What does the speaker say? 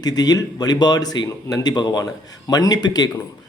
திதியில் வழிபாடு செய்யணும். நந்தி பகவானை மன்னிப்பு கேட்கணும்.